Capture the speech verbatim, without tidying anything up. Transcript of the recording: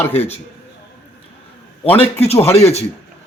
খেয়েছি, অনেক কিছু হারিয়েছি।